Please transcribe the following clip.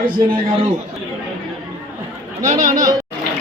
గారు.